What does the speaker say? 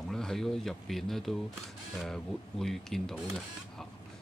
咧，喺嗰入邊咧都會見到嘅嚇。